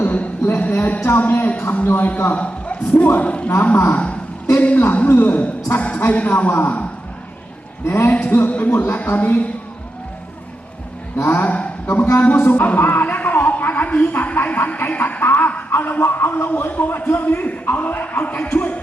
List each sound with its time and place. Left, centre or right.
0.0 s a sound: left
0.5 s speech: left
7.9 s speech: left
8.3 s speech: left
8.7 s speech: left
9.0 s speech: left
11.3 s a woman's voice: left
12.5 s music: left
13.8 s speech: left